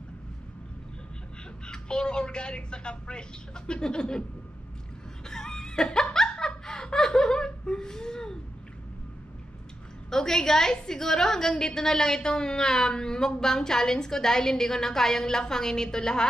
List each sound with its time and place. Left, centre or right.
1.7 s a woman's voice: left
5.2 s snicker: centre
6.1 s laughter: centre
10.0 s a woman's voice: centre